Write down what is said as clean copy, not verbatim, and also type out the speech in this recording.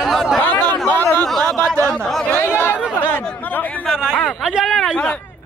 Baba, baba, baba tena. Raila ndani. Kajo ole Raila.